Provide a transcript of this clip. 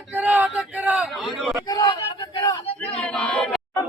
करा, अटक करा, करा, अटक करा.